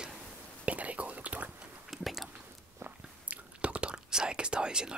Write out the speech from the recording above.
Venga, le digo, doctor. Venga. Doctor, ¿sabe qué estaba diciendo?